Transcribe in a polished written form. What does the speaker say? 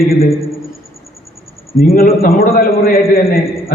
നിങ്ങൾ നമ്മുടെ തലമുറയായിട്ട് തന്നെ.